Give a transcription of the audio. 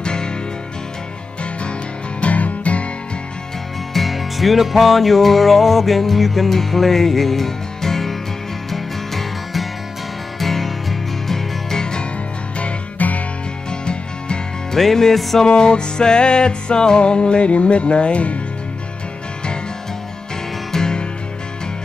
A tune upon your organ you can play. Play me some old sad song, Lady Midnight.